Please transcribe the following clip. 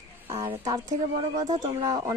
আর তার থেকে বড় কথা, তোমরা।